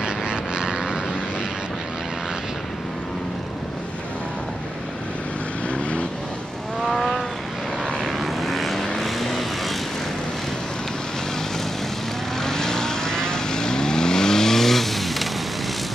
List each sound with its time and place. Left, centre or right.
0.0 s vehicle: right
6.8 s vehicle: centre
12.4 s vehicle: centre